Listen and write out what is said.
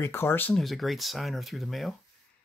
Carson, who's a great signer through the mail.